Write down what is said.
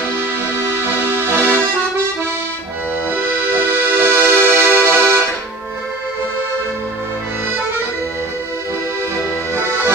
(no speech)